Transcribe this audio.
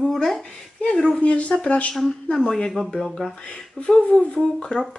Górę, jak również zapraszam na mojego bloga www.